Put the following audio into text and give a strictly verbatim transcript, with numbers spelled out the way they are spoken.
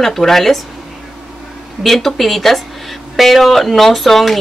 Naturales, bien tupiditas, pero no son ni